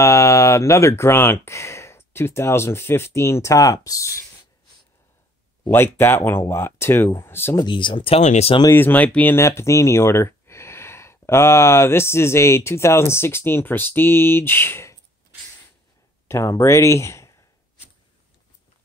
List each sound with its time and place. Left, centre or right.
0.0 s speech: left
5.7 s speech: left
7.6 s speech: left
8.7 s speech: left
9.4 s speech: left
16.3 s speech: left